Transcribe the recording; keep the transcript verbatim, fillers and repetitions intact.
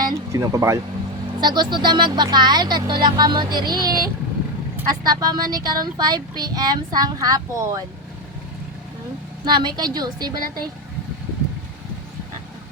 Sino ang pabakal? Sa gusto da magbakal, kadto lang kamo diri. Hasta pa man ni karon five P M sang hapon. Hmm? Nami kay juicy bala tay.